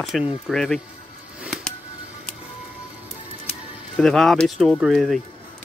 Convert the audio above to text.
Fashioned gravy. Bit of Habisto gravy.